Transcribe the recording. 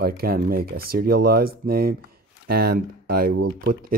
I can make a serialized name, and I will put it.